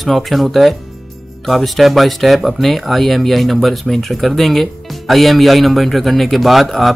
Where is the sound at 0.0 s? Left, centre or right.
Centre.